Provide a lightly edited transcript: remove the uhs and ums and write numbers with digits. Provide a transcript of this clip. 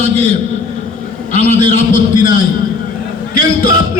লাগে, আমাদের আপত্তি নাই, কিন্তু।